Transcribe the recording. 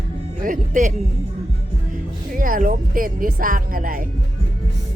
เต้น มีอารมณ์เต้นอยู่สร้างอะไร